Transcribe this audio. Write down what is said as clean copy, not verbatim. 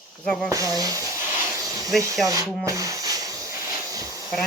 Заважає. Весь час думаю.